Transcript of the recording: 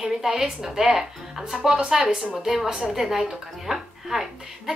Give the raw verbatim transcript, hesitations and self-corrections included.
みたいですので、あのサポートサービスも電話したら出ないとかね。はい。だ。